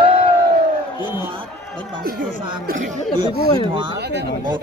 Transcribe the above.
Tuyên Hóa đánh bóng cho sang điểm Tuyên Hóa 1.